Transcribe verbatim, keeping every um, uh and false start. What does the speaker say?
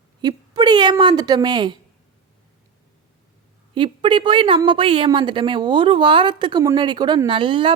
இப்படி ஏமாந்துட்டோமே, இப்படி போய் நம்ம போய் ஏமாந்துட்டோமே. ஒரு வாரத்துக்கு முன்னாடி கூட நல்லா.